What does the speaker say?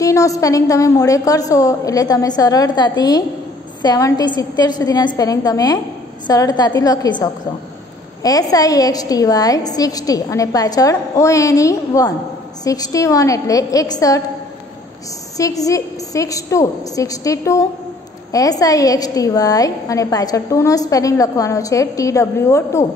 ટીનો spelling તમે મોઢે કરશો એટલે તમે સરળતાથી 70, 70 સુધીના સ્પેલિંગ તમે સરળતાથી લખી શકશો. SIXTY 60 અને પાછળ ONE 1, 61 એટલે 61. 6 2 62, SIXTY અને પાછળ ટુનો સ્પેલિંગ લખવાનો છે TWO 2.